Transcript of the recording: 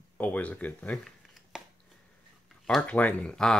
Always a good thing. Arc Lightning.